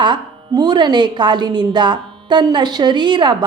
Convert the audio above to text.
ಮೂರನೇ ಕಾಲಿನಿಂದ ತನ್ನ ಶರೀರ.